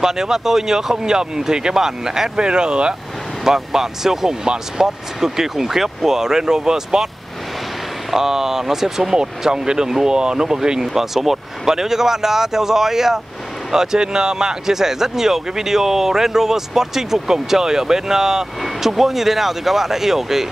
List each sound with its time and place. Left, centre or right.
0.0 s speech: centre
2.3 s speech: right
3.4 s speech: centre
8.1 s speech: centre
11.0 s speech: centre